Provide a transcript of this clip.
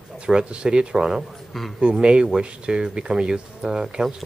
throughout the city of Toronto who may wish to become a youth councillor.